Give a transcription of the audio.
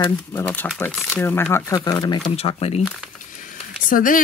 Little chocolates too, my hot cocoa to make them chocolatey. So then